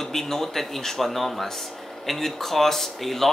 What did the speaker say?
Would be noted in schwannomas and would cause a loss.